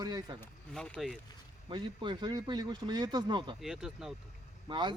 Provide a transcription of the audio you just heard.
यायचा का? नव्हता येत. म्हणजे सगळी पहिली गोष्ट म्हणजे येतच नव्हता. येतच नव्हतं. मग आज.